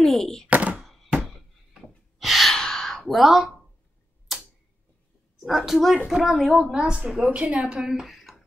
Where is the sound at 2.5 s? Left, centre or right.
Centre.